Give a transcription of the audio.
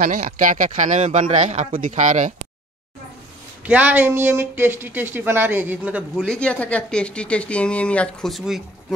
खाने क्या क्या खाने में बन रहा है आपको दिखा रहे हैं। क्या Amy Amy tasty tasty बना रही है जी, मैं तो भूल ही गया था क्या tasty tasty Amy Amy आज खुशबू।